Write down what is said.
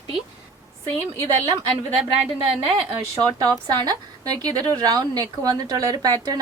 Same ഇതെല്ലാം അൻവിത ബ്രാൻഡിന്റെ തന്നെ ഷോർട്ട് ടോപ്സ് ആണ്. നോക്കി, ഇതൊരു റൗണ്ട് നെക്ക് വന്നിട്ടുള്ള ഒരു പാറ്റേൺ.